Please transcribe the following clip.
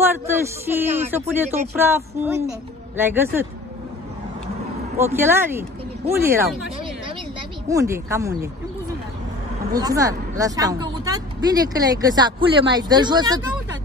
Poartă și să pune tot praful. L-ai găsit? Ochelarii? Unde erau? Unde? Cam unde? În buzunar. În buzunar, la scaun. Căutat. Bine că le-ai găsit. Acum le mai dă jos.